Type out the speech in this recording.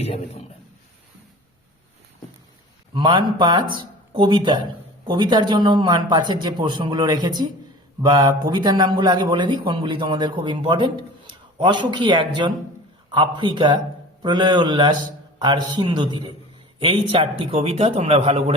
যাবে তোমরা। মান 5 কবিতার জন্য মান 5-এর যে প্রশ্নগুলো রেখেছি বা কবিতার নামগুলো আগে বলে দিই, কোনগুলি তোমাদের খুব ইম্পর্টেন্ট। অসুখী একজন, আফ্রিকা, প্রলয়োল্লাস আর সিন্ধু তীরে, এই চারটি কবিতা তোমরা ভালো করে।